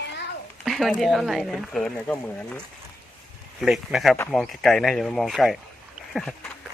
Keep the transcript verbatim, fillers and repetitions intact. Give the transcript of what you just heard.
วันที่เท่าไหร่นะ เผินๆเนี่ยก็เหมือน เหล็กนะครับ มองไกลๆนะอย่าไปมองใกล้